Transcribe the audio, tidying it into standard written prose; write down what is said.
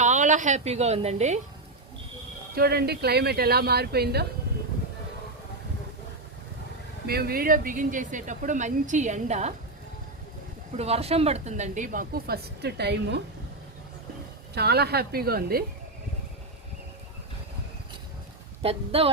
చాలా హ్యాపీగా ఉందండి. చూడండి క్లైమేట్ ఎలా మారిపోయిందో. మేము వీడియో బిగిన్ చేసేటప్పుడు మంచి ఎండ, ఇప్పుడు వర్షం పడుతుందండి మాకు ఫస్ట్ టైము. చాలా హ్యాపీగా ఉంది. పెద్ద.